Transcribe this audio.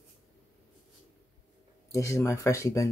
This is my freshly blended.